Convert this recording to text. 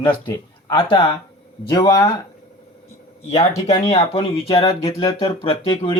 नसते. आता जेव्हा या ठिकाणी आपण विचारात घेतलं तर प्रत्येक वेळी.